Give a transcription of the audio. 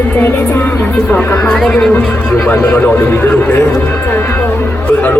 ใจด้วยจ้า สิบอกกลับมาได้ลูก อยู่บ้านมันก็นอนดีๆนะลูกเด้อ จ้าพ่อ เบิ่งเอา